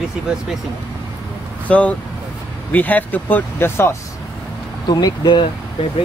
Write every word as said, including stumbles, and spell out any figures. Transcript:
Receiver spacing. So we have to put the source to make the vibration.